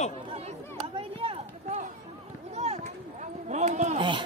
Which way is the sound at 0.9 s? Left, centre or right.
Right.